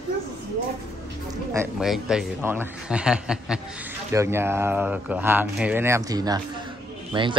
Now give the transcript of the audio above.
Đấy, mấy anh Tây các bác này. Đường nhà cửa hàng thì bên em thì là mấy anh.